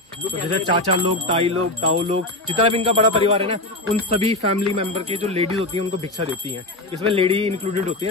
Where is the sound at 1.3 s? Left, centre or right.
Centre.